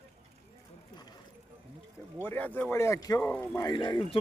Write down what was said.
ते गोऱ्याजवळ या खेळ माईला.